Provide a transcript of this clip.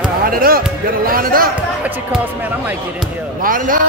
Line it up. You gotta line it up. How much it costs, man? I might get in here. Line it up.